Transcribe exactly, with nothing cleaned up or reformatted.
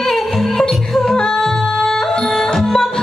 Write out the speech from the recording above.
ปัญหา มา